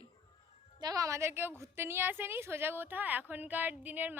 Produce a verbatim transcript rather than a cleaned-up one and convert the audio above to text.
দেখো, আমাদের কেউ ঘুরতে নিয়ে আসেনি, সোজা কথা। এখনকার দিনের।